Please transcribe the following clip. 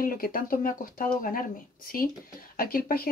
Lo que tanto me ha costado ganarme, ¿sí? Aquí el paje.